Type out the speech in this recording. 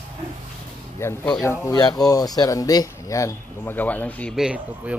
Yan po yung kuya ko, Sir Andy. Yan, gumagawa ng TV. Ito po yung